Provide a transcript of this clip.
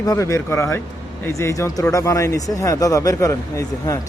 কিভাবে বের করা হয়, এই যে এই যন্ত্রটা বানাই নিছে। হ্যাঁ দাদা বের করেন, এই যে হ্যাঁ।